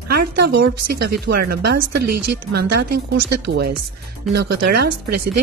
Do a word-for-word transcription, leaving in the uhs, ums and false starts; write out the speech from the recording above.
Arta Vorpsi ka fituar në bazë të ligjit mandatin kushtetues. Në këtë rast, presidenti.